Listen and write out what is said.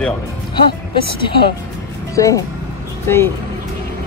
掉了。哈，被吃掉了。所以。